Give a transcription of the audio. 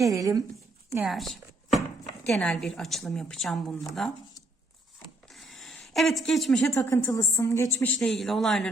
Gelelim eğer genel bir açılım yapacağım bunda da. Evet, geçmişe takıntılısın. Geçmişle ilgili olayları.